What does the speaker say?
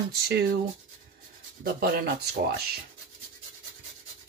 To the butternut squash.